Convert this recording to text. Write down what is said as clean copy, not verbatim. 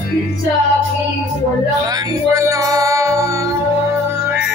Sa aking walang Wala.